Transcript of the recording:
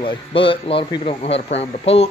But a lot of people don't know how to prime the pump.